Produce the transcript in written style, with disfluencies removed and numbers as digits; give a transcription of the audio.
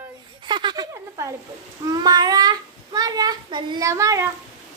മഴ മഴ നല്ല മഴ.